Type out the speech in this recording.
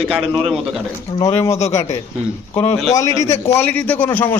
কাটে নরের মতো কাটে। নরের মতো কাটে। কোনো কোয়ালিটিতে কোনো সমস্যা।